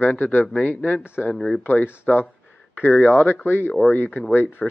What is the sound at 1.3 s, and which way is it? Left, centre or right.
Speech, centre.